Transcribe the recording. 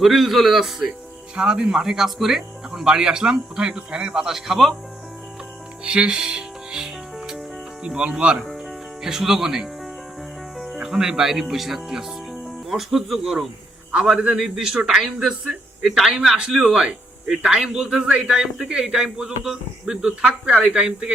শরীর জ্বলে যাচ্ছে। সারাদিন মাঠে কাজ করে এখন বাড়ি আসলাম, কোথায় একটু ফ্যানের বাতাস খাবো, শেষ কি বলবো আর, সে সুযোগও নেই। এখন এই বাইরে বসে থাকতে আসছে, অসহ্য গরম। আবার এই যে নির্দিষ্ট টাইম দিচ্ছে, এই টাইমে আসলেও হয়, এই টাইম বলতেছে এই টাইম থেকে এই টাইম পর্যন্ত বিদ্যুৎ থাকবে, আর এই টাইম থেকে।